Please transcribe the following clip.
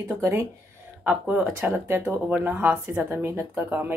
तो करें, आपको अच्छा लगता है तो, वरना हाथ से ज़्यादा मेहनत का काम है।